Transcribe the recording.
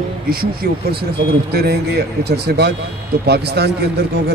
Issue के ऊपर सिर्फ अगर उठते रहेंगे कुछ अरसे बाद, तो पाकिस्तान के अंदर तो अगर।